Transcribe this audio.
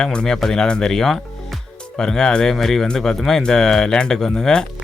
முழுமையாக பார்த்தீங்கன்னா தான் தெரியும். பாருங்கள், அதேமாதிரி வந்து பார்த்தோம்னா இந்த லேண்டுக்கு வந்துங்க.